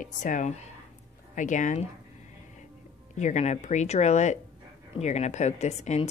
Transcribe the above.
So again, you're going to pre-drill it. You're going to poke this into